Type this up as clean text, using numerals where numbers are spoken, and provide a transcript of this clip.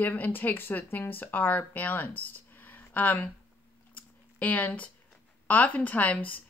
Give and take so that things are balanced. And oftentimes